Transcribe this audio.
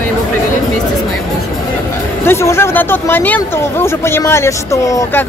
Его провели вместе с моим мужем. То есть уже на тот момент вы уже понимали, что как